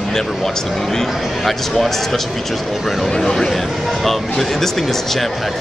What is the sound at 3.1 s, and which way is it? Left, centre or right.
Speech, centre.